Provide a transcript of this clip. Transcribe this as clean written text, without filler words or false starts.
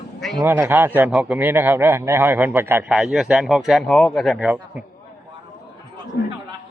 งัวราคา160,000ก็มีนะครับเด้อในห้อยคนประกาศขายอยู่160,000 160,000ก็สั่นครับ